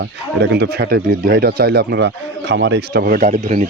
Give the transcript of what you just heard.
এটা কিন্তু ফ্যাটে বৃদ্ধি হয়। এটা চাইলে আপনারা খামারে এক্সট্রাভাবে গাড়ি ধরে নিতে।